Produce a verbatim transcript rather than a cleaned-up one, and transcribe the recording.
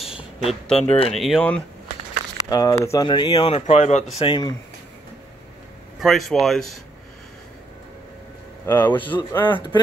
The Thunder and Eon. Uh, the Thunder and Eon are probably about the same price-wise, uh, which is uh, depending.